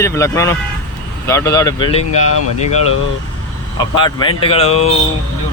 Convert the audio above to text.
ಲಕ್ನೋನು ದೊಡ್ಡ ದೊಡ್ಡ ಬಿಲ್ಡಿಂಗ, ಮನಿಗಳು, ಅಪಾರ್ಟ್ಮೆಂಟ್ಗಳು.